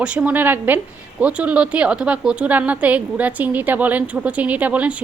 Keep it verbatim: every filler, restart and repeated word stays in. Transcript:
অবশ্যই মনে রাখবেন, কচুর লতি অথবা কচু রান্নাতে গুঁড়া চিংড়িটা বলেন, ছোট চিংড়িটা বলেন।